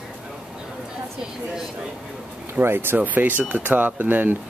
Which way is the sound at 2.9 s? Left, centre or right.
Right.